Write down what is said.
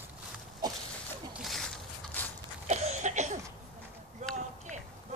Rock it.